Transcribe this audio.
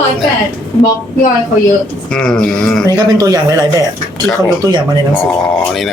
108บล็อกย่อยเขาเยอะ อืม อันนี้ก็เป็นตัวอย่างหลาย ๆ แบบที่เขายกตัวอย่างมาในหนังสือ อ๋อนี่นะ